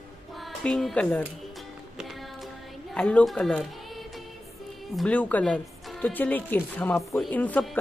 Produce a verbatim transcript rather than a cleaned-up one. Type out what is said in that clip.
pink colour, yellow colour, blue colour. तो चलिए kids, हम आपको इन सब।